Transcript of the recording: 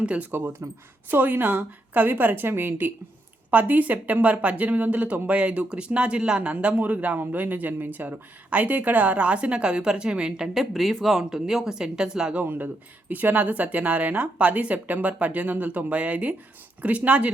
తెలుసుకోబోతున్నాం. సో ఈయన కవి పరిచయం ఏంటి? 10 సెప్టెంబర్ 1895 కృష్ణా జిల్లా నందమూరు గ్రామంలో ఈయన జన్మించారు. అయితే ఇక్కడ రాసిన కవి పరిచయం ఏంటంటే బ్రీఫ్గా ఉంటుంది, ఒక సెంటెన్స్ లాగా ఉండదు. విశ్వనాథ సత్యనారాయణ 10 సెప్టెంబర్ 1895 కృష్ణా జిల్లా.